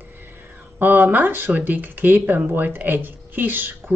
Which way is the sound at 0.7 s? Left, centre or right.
Right.